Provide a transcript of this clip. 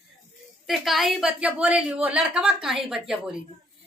ते काहे बतिया बोले ली, वो लड़कवा काहे बतिया बोले ली।